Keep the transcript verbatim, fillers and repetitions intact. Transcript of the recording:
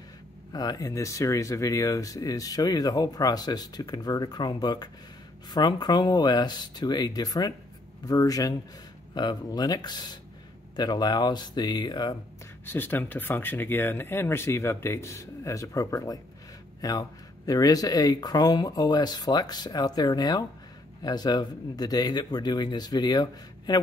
Uh, in this series of videos is show you the whole process to convert a Chromebook from Chrome O S to a different version of Linux that allows the uh, system to function again and receive updates as appropriately. Now, there is a Chrome O S Flex out there now, as of the day that we're doing this video, and it